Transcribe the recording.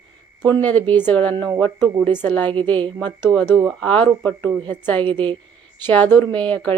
ಪುಣ್ಯದ ಬೀಜಗಳನ್ನು ಒಟ್ಟುಗೂಡಿಸಲಾಗಿದೆ ಮತ್ತು ಅದು 6 ಪಟ್ಟು ಹೆಚ್ಚಾಗಿದೆ. ಚಾತುರ್ಮೇಯ.